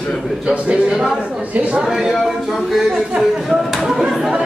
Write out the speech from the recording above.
Çankaya'ya hemen yarın Çankaya'ya götüreyim.